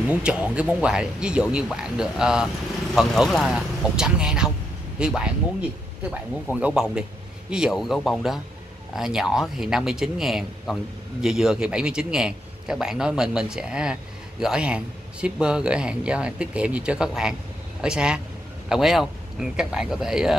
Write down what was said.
Muốn chọn cái món quà, ví dụ như bạn được phần thưởng là 100.000 đồng thì bạn muốn gì? Các bạn muốn con gấu bông đi, ví dụ gấu bông đó nhỏ thì 59.000, còn vừa vừa thì 79.000. Các bạn nói mình sẽ gửi hàng shipper, gửi hàng cho tiết kiệm gì cho các bạn ở xa, đồng ý không? Các bạn có thể.